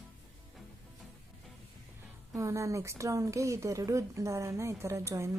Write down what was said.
ನಾನು ನೆಕ್ಸ್ಟ್ ರೌಂಡ್ಗೆ ಇದೆರಡು ದಾರನ ಈ ಥರ ಜಾಯಿನ್.